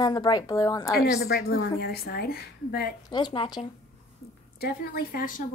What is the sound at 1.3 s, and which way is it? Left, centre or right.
Speech, left.